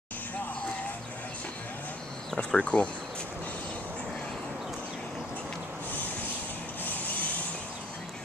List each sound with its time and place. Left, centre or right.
2.3 s speech: left
6.8 s mechanisms: left